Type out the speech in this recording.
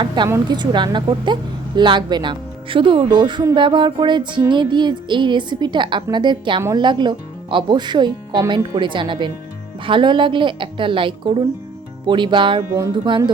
তেমন কিছু রান্না করতে লাগবে না। শুধু রসুন ব্যবহার করে ঝিঙে দিয়ে এই রেসিপিটা আপনাদের কেমন লাগলো অবশ্যই কমেন্ট করে জানাবেন। ভালো লাগলে একটা লাইক করুন, পরিবার বন্ধুবান্ধব।